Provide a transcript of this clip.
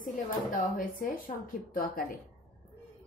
Syllabus দেওয়া হয়েছে সংক্ষিপ্ত আকারে।